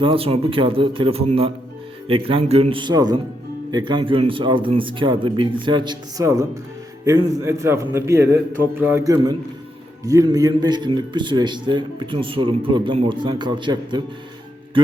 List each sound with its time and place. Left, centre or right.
0.0 s a man's voice: right